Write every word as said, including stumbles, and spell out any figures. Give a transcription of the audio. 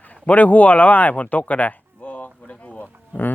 บ่ได้หัวแล้วว่าอ้ายฝนตกก็ได้ บ่บ่ได้หัว อื